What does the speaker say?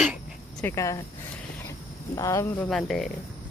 제가 마음으로만 네.